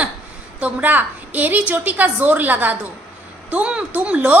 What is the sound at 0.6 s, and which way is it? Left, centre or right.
A woman's voice, centre.